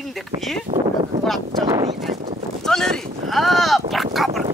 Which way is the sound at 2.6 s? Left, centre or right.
Centre.